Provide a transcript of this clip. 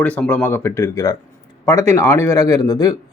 சம்பளமாக பெற்றிருக்கிறார். படத்தின் ஆணிவேராக இருந்தது.